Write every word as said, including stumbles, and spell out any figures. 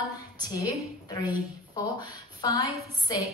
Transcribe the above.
Two, three, four, five, six.